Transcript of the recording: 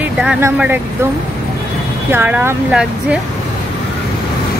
ডান আমার একদম, কি আরাম লাগছে।